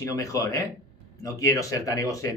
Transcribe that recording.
Mejor, ¿eh? No quiero ser tan egocéntrico.